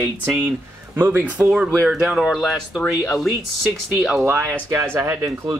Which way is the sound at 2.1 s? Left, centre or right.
Centre.